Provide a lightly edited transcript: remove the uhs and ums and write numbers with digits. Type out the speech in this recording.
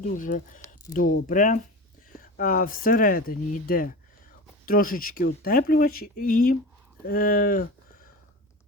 Дуже добре. А всередині йде трошечки утеплювач і.